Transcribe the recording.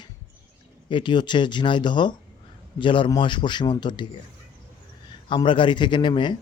এটি হচ্ছে ঝিনাইদহ জেলার মহেশপুর সীমান্তর দিকে। আমরা গাড়ি থেকে নেমে।